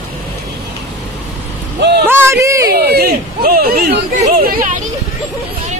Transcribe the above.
Modi! Modi! Modi!